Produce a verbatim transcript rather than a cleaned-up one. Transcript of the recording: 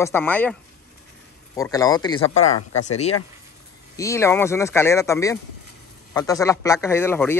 Esta malla, porque la vamos a utilizar para cacería. Y le vamos a hacer una escalera también. Falta hacer las placas ahí de las orillas.